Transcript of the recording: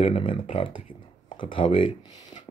തരണമെന്ന് പ്രാർത്ഥിക്കുന്നു. കർത്താവേ.